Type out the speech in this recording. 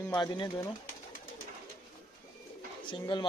मादिन है दोनों, सिंगल।